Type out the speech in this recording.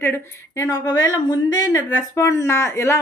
నేను ఒకవేళ ముందే రెస్పాండ్ నా ఎలా.